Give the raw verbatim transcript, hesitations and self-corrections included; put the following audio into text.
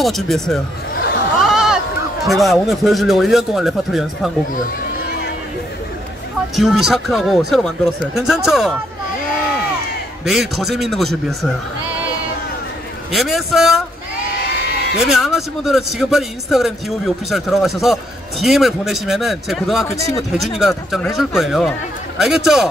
동안 준비했어요. 제가 오늘 보여주려고 일 년 동안 레퍼토리 연습한 곡이에요. 디오비 샤크라고 새로 만들었어요. 괜찮죠? 내일 더 재밌는 거 준비했어요. 예매했어요? 예매 안 하신 분들은 지금 빨리 인스타그램 디오비 오피셜 들어가셔서 디엠을 보내시면은 제 고등학교 친구 대준이가 답장을 해줄 거예요. 알겠죠?